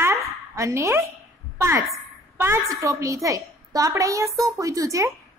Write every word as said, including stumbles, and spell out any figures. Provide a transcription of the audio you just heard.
અને પાંચ, પાંચ ટોપલી થઈ. તો આપણે અહીંયા શું પૂછ્યું છે?